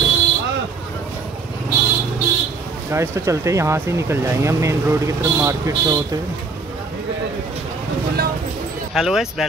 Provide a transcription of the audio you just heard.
Guys तो चलते हैं, यहाँ से ही निकल जाएंगे हम मेन रोड की तरफ मार्केट से होते हुए। Hello guys,